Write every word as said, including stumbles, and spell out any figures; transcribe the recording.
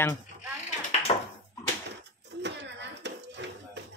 ยัง